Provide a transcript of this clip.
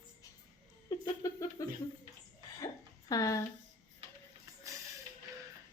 हाँ।